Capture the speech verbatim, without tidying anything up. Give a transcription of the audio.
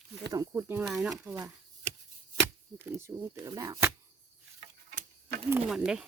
บ่ต้องขุดหยังหลายเนาะเพราะว่า มันขึ้นสูงเติบแล้ว ม่วนเด้